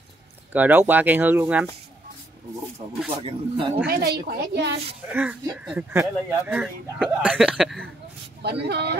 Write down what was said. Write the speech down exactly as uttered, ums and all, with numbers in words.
Rồi đốt ba cây hương luôn anh. Ủa bé Ly khỏe chưa anh? Bé Ly hả? Bé Ly đỡ rồi. Bệnh ho.